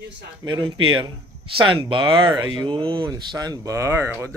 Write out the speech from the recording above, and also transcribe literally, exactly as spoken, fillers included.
Meron pier. Sandbar. Ayun, sandbar. Ako.